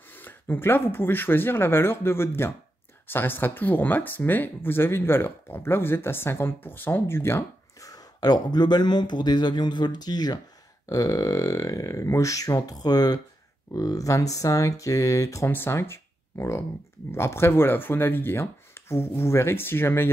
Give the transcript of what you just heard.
Donc là, vous pouvez choisir la valeur de votre gain. Ça restera toujours au max, mais vous avez une valeur. Par exemple, là, vous êtes à 50% du gain. Alors, globalement, pour des avions de voltige, moi, je suis entre 25 et 35. Voilà. Après, voilà, faut naviguer. Hein. Vous verrez que si jamais il y